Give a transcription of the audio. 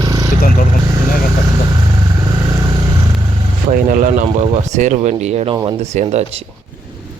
ஃபைனலாக நம்ம சேர வேண்டிய இடம் வந்து சேர்ந்தாச்சு.